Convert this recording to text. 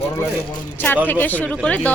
4 থেকে শুরু করে।